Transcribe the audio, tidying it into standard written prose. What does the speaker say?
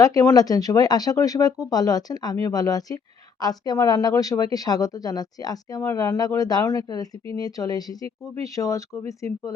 কেমন আছেন সবাই? আশা করি সবাই খুব ভালো আছেন। আমিও ভালো আছি। আজকে আমার রান্নাঘরে সবাইকে স্বাগত জানাচ্ছি। আজকে আমার রান্নাঘরে দারুণ একটা রেসিপি নিয়ে চলে এসেছি। খুবই সহজ, খুবই সিম্পল।